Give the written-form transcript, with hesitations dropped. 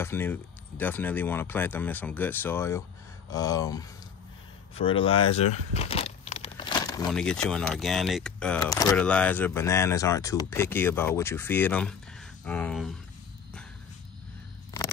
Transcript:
Definitely want to plant them in some good soil. Fertilizer. You want to get you an organic fertilizer. Bananas aren't too picky about what you feed them.